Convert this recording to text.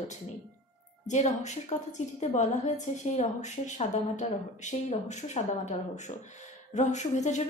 ওঠেনি। যে রহস্যের কথা চিঠিতে বলা হয়েছে সেই রহস্য সাদামাটা রহস্য। রহস্য ভেদের জন্য।